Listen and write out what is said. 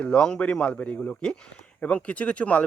লংবেরি মালবেরিগুলো কি, এবং কিছু কিছু।